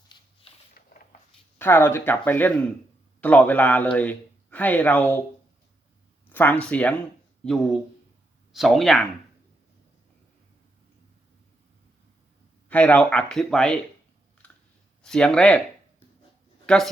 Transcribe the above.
ถ้าเราจะกลับไปเล่นตลอดเวลาเลย ให้เรา ฟังเสียงอยู่ สองอย่าง ให้เราอัดคลิปไว้ เสียงแรก ก็